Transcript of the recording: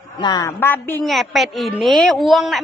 Nah, babi ngepet ini wong nak.